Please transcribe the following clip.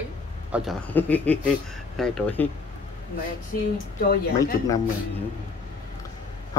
Ôi trời. 2 tuổi. Mẹ siêu trôi dạt. Mấy chục năm rồi.